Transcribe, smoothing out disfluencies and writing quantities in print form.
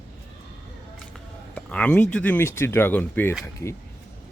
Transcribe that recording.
আমি যদি মিষ্টি ড্রাগন পেয়ে থাকি,